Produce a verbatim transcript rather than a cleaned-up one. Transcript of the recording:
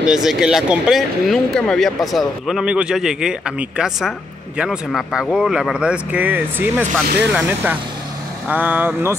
Desde que la compré nunca me había pasado. Pues bueno, amigos, ya llegué a mi casa. Ya no se me apagó. La verdad es que sí me espanté, la neta. Ah, no.